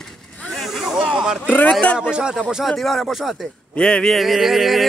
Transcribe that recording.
Ojo, Martín. Iván, apoyate, apoyate, Iván, apoyate. Bien, bien, bien, bien, bien.